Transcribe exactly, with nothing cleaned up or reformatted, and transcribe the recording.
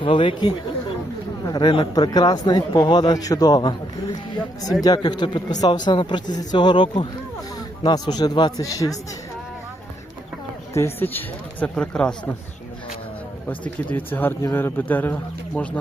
Великий. Ринок прекрасний, погода чудова. Всім дякую, хто підписався на протязі цього року. Нас уже двадцять шість тисяч. Це прекрасно. Ось такі, дивіться, гарні вироби дерева можна.